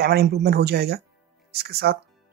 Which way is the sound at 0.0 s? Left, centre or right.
Right.